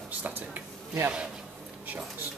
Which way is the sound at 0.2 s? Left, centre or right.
Right.